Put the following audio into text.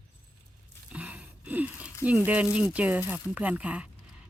ยิ่งเดินยิ่งเจอค่ะเพื่อนๆค่ะ